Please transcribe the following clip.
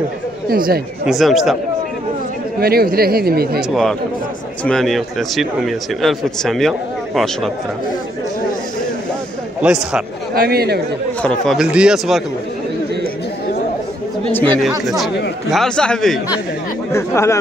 نزين. نزام شتا؟ 38 200. تبارك الله. 38 و200، 1910 درهم. الله يسخر. امين اودي. خروفه بلديه تبارك الله. 38. بحال صاحبي. أهلا.